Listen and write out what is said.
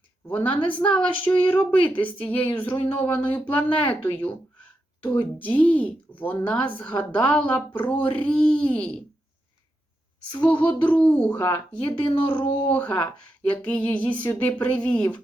Вона не знала, що їй робити з цією зруйнованою планетою. Тоді вона згадала про Рі, свого друга, єдинорога, який її сюди привів.